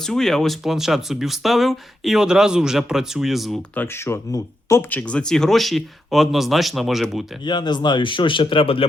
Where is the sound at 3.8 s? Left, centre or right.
Left.